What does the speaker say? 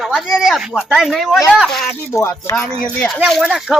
રવા દે રે, બોતાય નહીં હોય ને. પાડી બોતરાની હે લે. એટલે ઓને ખબર.